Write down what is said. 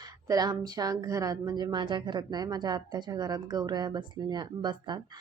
तर आमच्या घरात, म्हणजे माझ्या घरात नाही, माझ्या आत्याच्या घरात गौराया बसतात.